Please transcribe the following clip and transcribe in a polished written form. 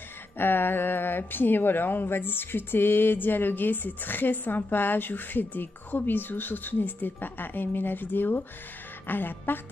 Puis voilà, on va discuter, dialoguer, c'est très sympa. Je vous fais des gros bisous. Surtout, n'hésitez pas à aimer la vidéo, à la partager.